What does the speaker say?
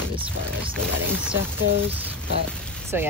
As far as the wedding stuff goes. But so yeah.